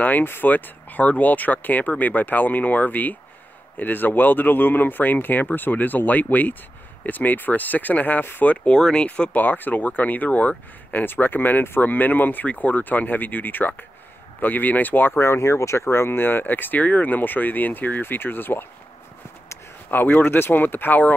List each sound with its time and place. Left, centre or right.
0.0 s speech: left
8.6 s speech: centre; by 15.2 s left
15.2 s speech: left
19.9 s speech: left